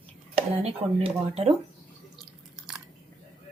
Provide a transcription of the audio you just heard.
అలానే కొన్ని వాటరు.